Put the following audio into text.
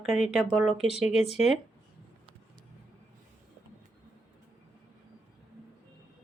তরকারিটা বলক এসে গেছে।